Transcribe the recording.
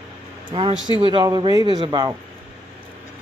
I want to see what all the rave is about.